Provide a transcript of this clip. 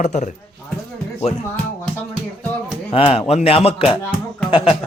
ಮಾಡ್ತಾರ್ರಿ? ಮಾಡೋದ್ರಿ, ಸುಮ್ಮ ಹೊಸ ಮನೆ ಇರ್ತಾವಲ್ರಿ. ಹಾಂ, ಒಂದು ನ್ಯಾಮಕ್ಕ. ನ್ಯಾಮಕ್ಕ.